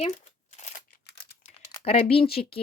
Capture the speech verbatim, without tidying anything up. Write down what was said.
Карабінчики.